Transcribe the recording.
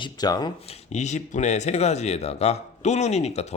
20장 20분의 세 가지에다가 또는이니까 더.